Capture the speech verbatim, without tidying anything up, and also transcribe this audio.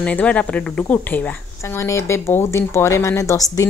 ବନେଇଦେବା, ତାପରେ ଡୁଡୁକୁ ଉଠେଇବା। ସାଙ୍ଗମାନେ, ଏବେ ବହୁତ ଦିନ ପରେ, ମାନେ ଦଶ ଦିନ।